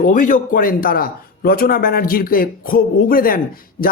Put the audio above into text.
অভিযোগ করেন তারা। রচনা ব্যানার্জিকে ক্ষোভ উগড়ে দেন।